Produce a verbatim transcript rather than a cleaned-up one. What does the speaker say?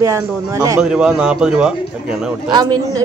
രൂപയാന്ന് തോന്നുന്നു അല്ലേ? അമ്പത് രൂപ, നാൽപ്പത് രൂപ ഒക്കെയാണ് ഇവിടുത്തെ. ആ മിൻ.